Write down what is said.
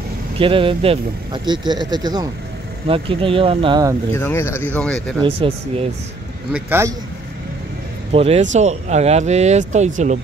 ¿Quiere venderlo? Aquí, ¿este qué son? No, aquí no lleva nada, Andrés. ¿Qué son esas? Así son estas. Eso así es. Me calle. Por eso agarre esto y se lo